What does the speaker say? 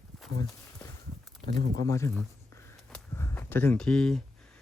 ทุกคน ตอนนี้ผมก็มาถึง จะถึงที่